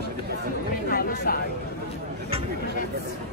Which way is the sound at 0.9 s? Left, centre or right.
Left.